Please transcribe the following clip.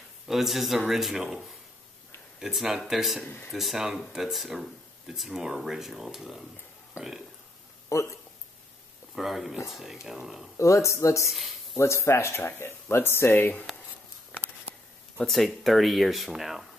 Well, it's just original. It's not their the sound that's it's more original to them, right? Well, for argument's sake, I don't know. Let's fast track it. Let's say 30 years from now.